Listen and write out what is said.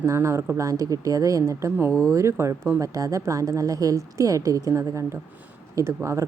നിന്നാണ് അവർക്ക് പ്ലാന്റ് കിട്ടിയത്. എന്നിട്ടും ഒരു കുഴപ്പവും പറ്റാതെ പ്ലാന്റ് നല്ല ഹെൽത്തി ആയിട്ടിരിക്കുന്നത് കണ്ടോ. ഇത് അവർ.